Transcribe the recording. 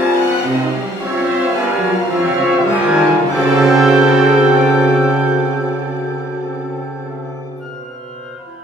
(no speech)